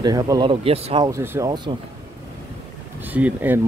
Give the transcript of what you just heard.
They have a lot of guest houses also. See, and.